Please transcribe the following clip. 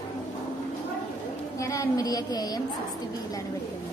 ഞാൻ ആൻമരിയ KM 6 ബിയിലാണ് പഠിക്കുന്നത്.